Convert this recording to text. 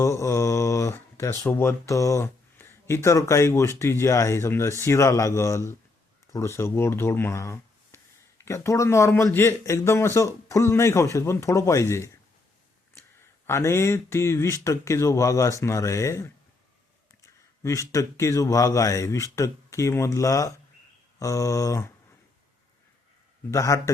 त्यासोबत इतर काही गोष्टी ज्या आहे, समजा शिरा लागल, थोडंसं गोडधोड म्हणा किंवा थोडं नॉर्मल, जे एकदम असं फुल नाही खाऊ शकत पण थोडं पाहिजे. आणि ती 20% जो भाग असणार आहे, 20% जो भाग आहे, 20%मधला 10%